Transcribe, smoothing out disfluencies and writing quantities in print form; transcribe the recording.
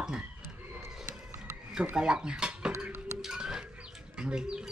Nè, súp cá lóc nè, ăn đi.